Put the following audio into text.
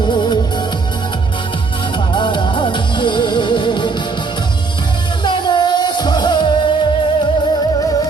바람을 넘어서.